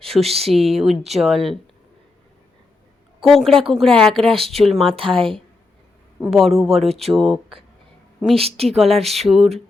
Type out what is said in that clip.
সুশ্রী, উজ্জ্বল, কোঁকড়া কোঁকড়া একরাশ চুল মাথায়, বড় বড় চোখ, মিষ্টি গলার সুর।